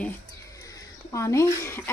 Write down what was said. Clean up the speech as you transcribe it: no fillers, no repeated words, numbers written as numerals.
Ani.